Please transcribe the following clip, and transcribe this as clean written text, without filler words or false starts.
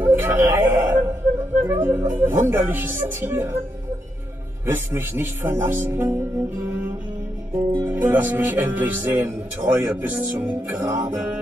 Krähe, wunderliches Tier, willst mich nicht verlassen? Lass mich endlich sehen, Treue bis zum Grabe.